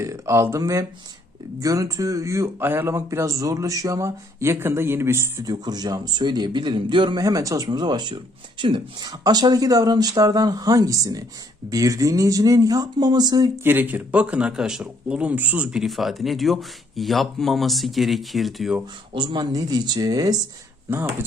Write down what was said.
Aldım ve görüntüyü ayarlamak biraz zorlaşıyor ama yakında yeni bir stüdyo kuracağımı söyleyebilirim diyorum ve hemen çalışmamıza başlıyorum. Şimdi aşağıdaki davranışlardan hangisini bir dinleyicinin yapmaması gerekir? Bakın arkadaşlar, olumsuz bir ifade ne diyor? Yapmaması gerekir diyor. O zaman ne diyeceğiz? Ne yapacağız?